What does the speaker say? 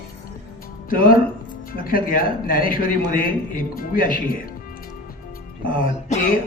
तर लक्षात घ्या, ज्ञानेश्वरीमध्ये एक ओवी अशी आहे, ते.